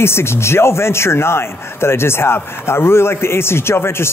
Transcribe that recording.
Asics Gel Venture 9 that I just have. Now, I really like the Asics Gel Venture.